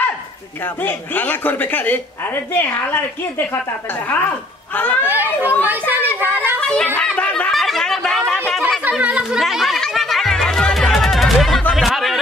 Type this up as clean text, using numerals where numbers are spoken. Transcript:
हाला करबे का रे? अरे दे हाला के देखता त हाल। हाला। ऐसा नहीं हाला। भाग भाग भाग भाग भाग भाग। कहाँ रे?